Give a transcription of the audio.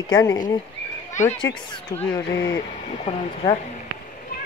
རྒྱག་ནས་ཨ་ནི་ལོ་གཅིག་འགྲོ་གི་ཡོད་རེད་ཁོ་རང་ཚོ་ར།